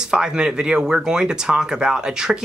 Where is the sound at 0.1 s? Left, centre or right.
Centre.